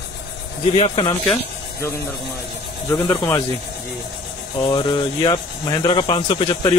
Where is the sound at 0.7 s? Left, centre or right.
Left.